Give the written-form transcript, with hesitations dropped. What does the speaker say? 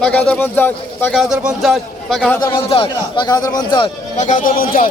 পাকা 1050, পাকা 1050, পাকা 1050, পাকা 1050, পাকা 1050।